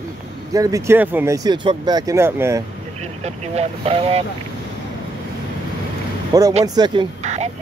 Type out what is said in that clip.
You gotta be careful, man. You see the truck backing up, man. Engine 51, fire alarm. Hold up 1 second.